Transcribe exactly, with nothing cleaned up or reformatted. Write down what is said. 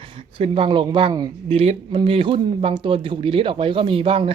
ขึ้นบ้างลงบ้าง delete มันมีหุ้นบางตัวถูก delete ออกไปก็มีบ้างนะ